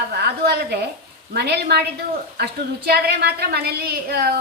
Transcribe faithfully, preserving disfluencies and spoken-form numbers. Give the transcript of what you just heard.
ಅದು ಅಲ್ಲದೆ ಮನೇಲಿ ಮಾಡಿದ್ದು ಅಷ್ಟು ರುಚಿ ಆದರೆ ಮಾತ್ರ ಮನೇಲಿ.